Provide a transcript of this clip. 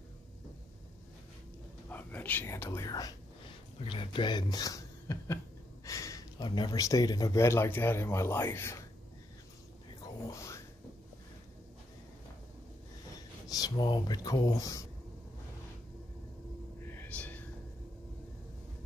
Love that chandelier. Look at that bed. I've never stayed in a bed like that in my life. Pretty cool. Small but cool.